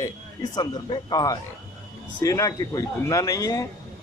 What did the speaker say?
इस संदर्भ में कहा है। सेना की कोई तुलना नहीं है।